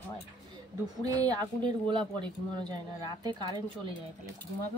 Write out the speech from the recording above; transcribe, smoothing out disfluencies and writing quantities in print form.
হয়। দুপুরে আগুনের গোলা পড়ে, ঘুমানো যায় না, রাতে কারেন্ট চলে যায়, তাহলে ঘুমাবে।